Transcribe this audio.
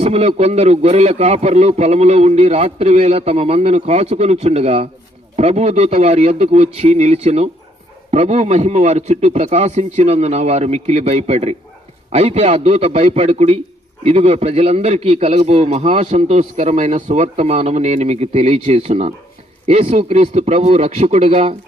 దేశములో కొందరు గొర్రెల కాపర్లు పొలములో ఉండి రాత్రివేళ తమ మందను కాచుకొనుచుండగా ప్రభువు దూత వారి యొద్దకు వచ్చి నిలిచెను. ప్రభు మహిమ వారి చుట్టూ ప్రకాశించినందున వారు మిక్కిలి భయపడిరి. అయితే ఆ దూత, భయపడకుడి, ఇదిగో ప్రజలందరికీ కలగబో మహాసంతోషకరమైన సువర్తమానము నేను మీకు తెలియచేస్తున్నాను. యేసుక్రీస్తు ప్రభు రక్షకుడుగా.